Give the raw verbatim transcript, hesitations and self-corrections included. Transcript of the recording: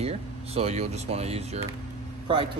Here, so you'll just wanna use your pry tool.